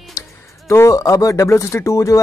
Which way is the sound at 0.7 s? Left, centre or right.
Left.